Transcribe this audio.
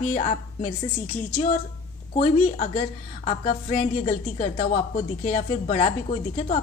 ये आप मेरे से सीख लीजिए। और कोई भी अगर आपका फ्रेंड ये गलती करता हुआ आपको दिखे या फिर बड़ा भी कोई दिखे तो आप।